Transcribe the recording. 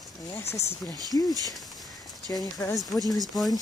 Yes, this has been a huge journey for us. Bodhi was born